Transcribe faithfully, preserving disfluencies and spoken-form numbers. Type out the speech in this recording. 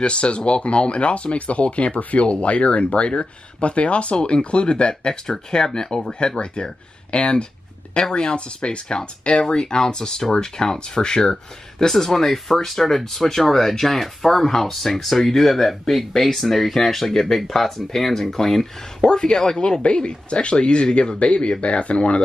Just says welcome home, and it also makes the whole camper feel lighter and brighter, but they also included that extra cabinet overhead right there. And every ounce of space counts. Every ounce of storage counts for sure. This is when they first started switching over that giant farmhouse sink, so you do have that big basin there. You can actually get big pots and pans and clean. Or if you got like a little baby, it's actually easy to give a baby a bath in one of